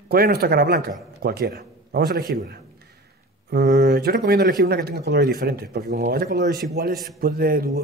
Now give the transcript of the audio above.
¿Cuál es nuestra cara blanca? Cualquiera. Vamos a elegir una. Yo recomiendo elegir una que tenga colores diferentes, porque como haya colores iguales puede